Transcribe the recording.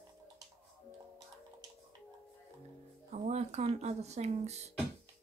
I'll work on other things.